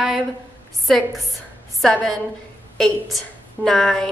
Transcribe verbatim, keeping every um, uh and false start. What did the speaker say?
Five, six, seven, eight, nine.